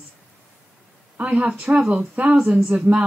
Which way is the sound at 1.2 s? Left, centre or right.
Right.